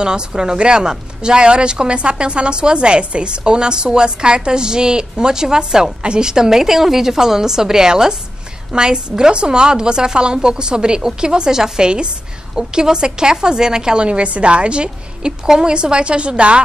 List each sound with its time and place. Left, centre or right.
0.0 s a woman's voice: right
14.0 s a woman's voice: right